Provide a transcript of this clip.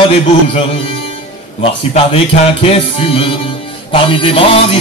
Des bouges, noircis par des quinquets fumeux, parmi des bandits.